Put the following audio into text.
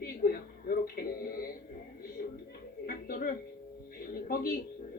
띄고요. 요렇게 네. 각도를 거기.